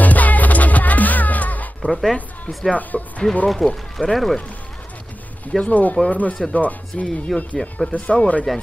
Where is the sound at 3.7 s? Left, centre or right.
Centre.